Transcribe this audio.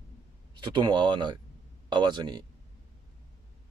人とも会わずに。